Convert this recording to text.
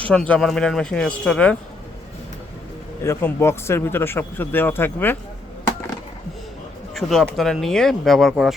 জামাল মিনার machine স্টোরের এরকম বক্সের ভিতরে সব কিছু দেওয়া থাকবে, শুধু আপনারা নিয়ে ব্যবহার করা।